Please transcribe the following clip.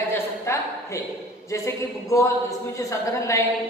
जा सकता है। जैसे कि भूगोल, इसमें जो साधारण लाइन।